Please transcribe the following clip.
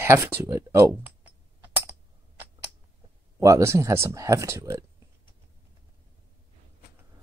Heft to it. Oh. Wow, this thing has some heft to it.